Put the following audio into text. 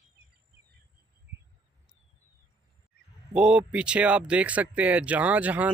वो पीछे आप देख सकते हैं, जहाँ जहाँ।